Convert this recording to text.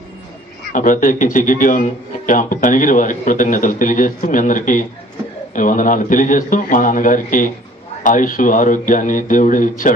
ప్రత్యేకించి Gideon camp Kanigiri వారికి కృతజ్ఞతలు తెలియజేస్తూ మీ అందరికీ వందనాలు తెలియజేస్తూ మా నాన్నగారికి ఆయుష్ ఆరోగ్యాన్ని దేవుడే ఇచ్చాడు.